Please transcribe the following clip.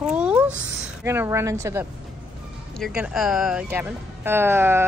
You're gonna run into the, you're gonna, Gavin.